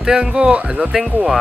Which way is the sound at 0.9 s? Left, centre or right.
Centre.